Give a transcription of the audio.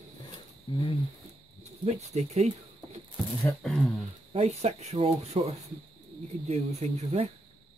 A bit sticky. Very sexual sort of you can do with things with it.